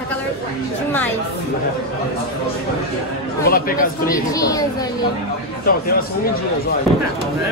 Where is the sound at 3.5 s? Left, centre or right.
Left.